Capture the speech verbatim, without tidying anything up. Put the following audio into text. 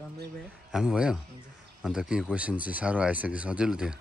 राम्रै भयो। राम्रो भयो? अन्त के क्वेसन चाहिँ साह्रो आएछ कि सजिलो थियो?